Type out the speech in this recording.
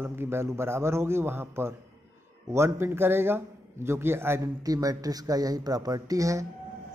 की वैल्यू बराबर होगी वहाँ पर 1 प्रिंट करेगा, जो कि आइडेंटिटी मैट्रिक्स का यही प्रॉपर्टी है।